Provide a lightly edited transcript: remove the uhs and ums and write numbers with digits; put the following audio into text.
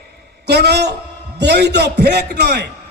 কোনো বৈধ ফেক নয়।